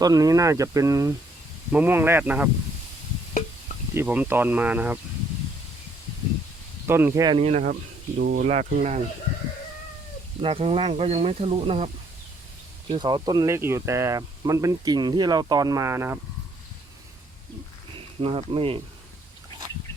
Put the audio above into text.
ต้นนี้น่าจะเป็น มะม่วงแรดนะครับ ที่ผมตอนมานะครับ ต้นแค่นี้นะครับ ดูรากข้างล่าง รากข้างล่างก็ยังไม่ทะลุนะครับ คือเขาต้นเล็กอยู่แต่มันเป็นกิ่งที่เราตอนมานะครับ ไม่